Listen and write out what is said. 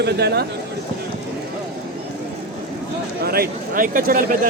పెద్దాయన. రైట్, ఇక్కడ చూడాలి పెద్ద.